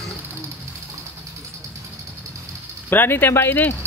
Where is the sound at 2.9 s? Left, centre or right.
Left.